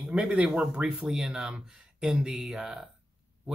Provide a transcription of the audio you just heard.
Maybe they were briefly in the